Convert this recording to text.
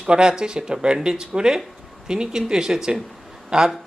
করা আছে, সেটা ব্যান্ডেজ করে তিনি কিন্তু এসেছেন। আর।